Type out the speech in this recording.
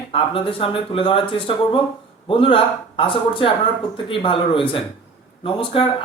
আপনাদের সামনে তুলে ধরার চেষ্টা করব। বন্ধুরা, আশা করছি আপনারা প্রত্যেকেই ভালো রয়েছেন। নমস্কার।